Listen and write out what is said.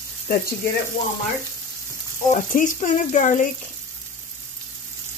that you get at Walmart, or a teaspoon of garlic.